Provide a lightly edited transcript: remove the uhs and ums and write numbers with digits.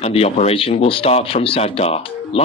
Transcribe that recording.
And the operation will start from Saddar.